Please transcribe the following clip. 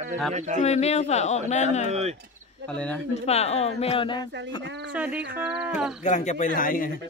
ครับ ทำไมไม่เอาฝาออกนั่งอะ อะไรนะ ฝาออกไม่เอานั่งสวัสดีค่ะ กำลังจะไปไลฟ์ไง